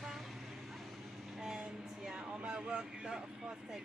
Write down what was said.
And yeah, all my work, of course, take.